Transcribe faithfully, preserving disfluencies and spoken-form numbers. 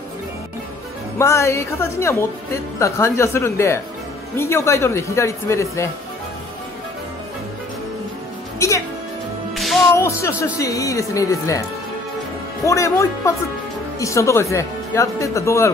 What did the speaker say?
まあ、ええ形には持ってった感じはするんで、右を書いとるんで左爪ですね。いけ！ああ、惜しい惜しい惜しい。いいですね、いいですね。これもう一発、一緒のとこですね。やってったらどうなる。